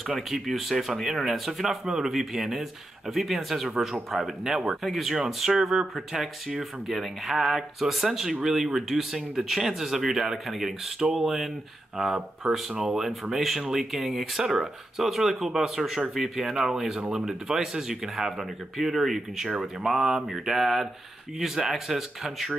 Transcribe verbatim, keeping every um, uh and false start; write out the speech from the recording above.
It's gonna keep you safe on the internet. So if you're not familiar with what a V P N is, a V P N stands for Virtual Private Network. Kind of gives you your own server, protects you from getting hacked. So essentially really reducing the chances of your data kind of getting stolen, uh, personal information leaking, et cetera. So what's really cool about Surfshark V P N, not only is it unlimited devices, you can have it on your computer, you can share it with your mom, your dad. You can use it to access country